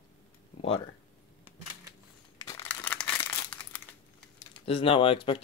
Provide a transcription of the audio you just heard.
Water. This is not what I expected.